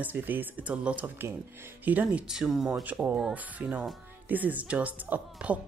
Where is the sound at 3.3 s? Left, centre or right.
Centre.